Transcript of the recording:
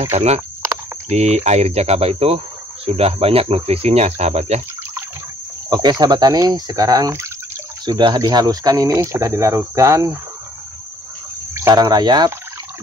Karena di air jakaba itu sudah banyak nutrisinya sahabat ya. Oke sahabat tani, sekarang sudah dihaluskan ini, sudah dilarutkan sarang rayap.